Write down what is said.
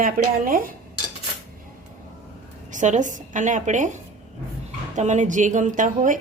આપણે આને સરસ, આને આપણે તમને જે ગમતા હોય.